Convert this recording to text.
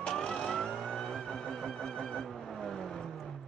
(no speech)